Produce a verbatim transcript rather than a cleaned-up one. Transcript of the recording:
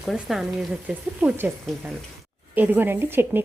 కూడా స్నానం చేసి వచ్చేసి పూజ చేసుకుంటాను. ఇదిగోనండి చట్నీ.